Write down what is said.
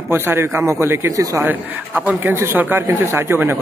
ପଇସାରେ ବି କାମ କଲେ, ଆପଣ କେନ୍ସି ସରକାର କେନ୍ସି ସାହାଯ୍ୟ ବି ନାଇଁ।